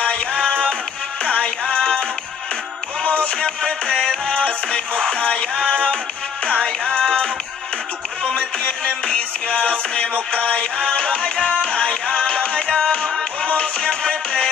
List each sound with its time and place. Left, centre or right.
0.0 s music: left
1.8 s music: left
3.0 s music: left